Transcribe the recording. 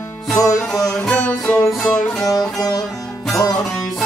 Sol, fa, la, sol, sol, fa, fa, fa, mi,